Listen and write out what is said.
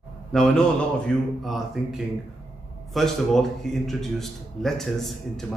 Now I know a lot of you are thinking, first of all, he introduced letters into